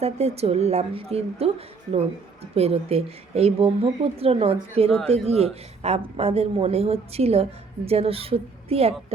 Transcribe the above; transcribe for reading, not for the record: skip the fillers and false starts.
রাস্তাতে চললাম কিন্তু নদ পেরোতে। এই ব্রহ্মপুত্র নদ পেরোতে গিয়ে আমাদের মনে হচ্ছিল যেন সত্যি একটা।